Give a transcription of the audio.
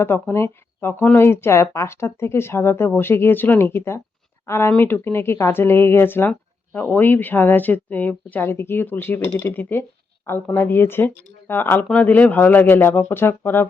তখন ওই 5টার থেকে সাজাতে বসে গিয়েছিলো নিকিতা, আর আমি টুকিনাকি কাজে লেগে গিয়েছিলাম। তা ওই সাজাচ্ছে, চারিদিকে তুলসী বেদি টেদিতে আলপনা দিয়েছে। তা আলপনা দিলে ভালো লাগে, লেপা পোছা করা।